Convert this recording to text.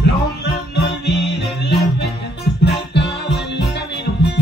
No más no olviden las fechas, al cabo el camino.